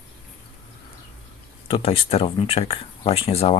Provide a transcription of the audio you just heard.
Tutaj sterowniczek właśnie.